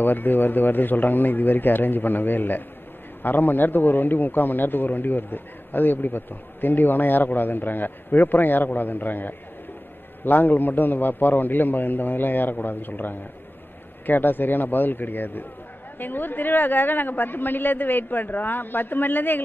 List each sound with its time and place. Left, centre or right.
0.0 s a man's voice: left